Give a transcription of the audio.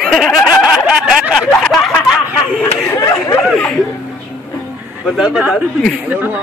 Badan, badan.